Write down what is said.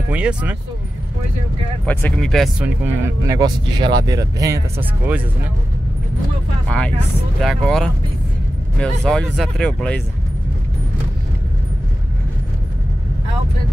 Conheço, né? Pode ser que eu me impressione com um negócio de geladeira dentro, essas coisas, né? Mas até agora, meus olhos é Trailblazer.